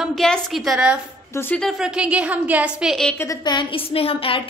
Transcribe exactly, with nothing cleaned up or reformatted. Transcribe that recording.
हम गैस की तरफ। दूसरी तरफ रखेंगे हम गैस पे एक अदद पैन, इसमें हम ऐड।